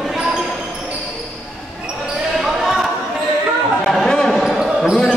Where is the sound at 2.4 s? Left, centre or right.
Centre.